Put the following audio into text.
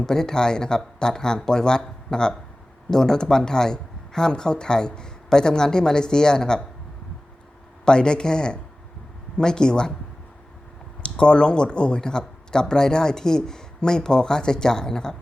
ประเทศไทยนะครับ ตัดห่างปล่อยวัดนะครับ โดนรัฐบาลไทยห้ามเข้าไทย ไปทำงานที่มาเลเซียนะครับ ไปได้แค่ ไม่กี่วัน ก็ร้องอดโอยนะครับ กับรายได้ที่ไม่พอค่าใช้จ่ายนะครับ